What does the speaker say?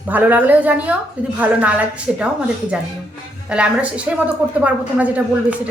ভালো লাগলেও জানিও, যদি ভালো না লাগে সেটাও আমাদেরকে জানিও, তাহলে আমরা সেই মতো করতে পারবো, তোমরা যেটা বলবে সেটা।